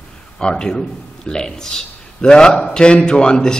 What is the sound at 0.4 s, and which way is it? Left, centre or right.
A man's voice, centre.